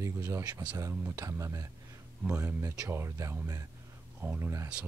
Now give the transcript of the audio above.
گذاشت، مثلا متمم مهم 14 قانون.